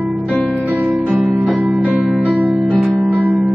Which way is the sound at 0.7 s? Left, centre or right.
Right.